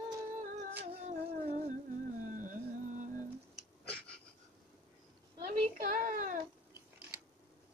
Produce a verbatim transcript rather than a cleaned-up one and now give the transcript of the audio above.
Avika.